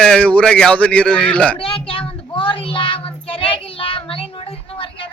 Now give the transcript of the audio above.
ಊರಾಗ ಯಾವ್ದು ನೀರು ಇಲ್ಲ. ಕುಡಿಯಾಕೆ ಒಂದ್ ಬೋರ್ ಇಲ್ಲ, ಒಂದ್ ಕೆರೆಯಾಗಿಲ್ಲ. ಮಳೆ ನೋಡಿದ್ರೆ ಇನ್ನೂವರೆಗೆ.